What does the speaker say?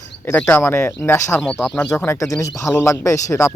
এটা একটা মানে নেশার মতো, আপনার যখন একটা জিনিস ভালো লাগবে সেটা।